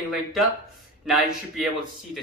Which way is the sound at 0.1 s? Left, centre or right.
Centre.